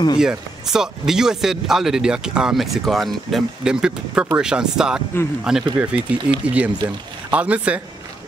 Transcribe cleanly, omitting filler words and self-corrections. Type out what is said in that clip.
Yeah. So the USA already there, Mexico, and them preparation start and they prepare for the games them. As me say,